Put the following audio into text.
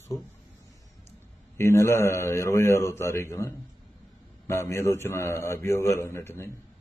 ఈ నెల 26వ తారీఖున నా మీద వచ్చిన అభియోగాలన్నిటినీ